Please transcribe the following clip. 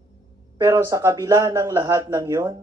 Pero sa kabila ng lahat ng yon,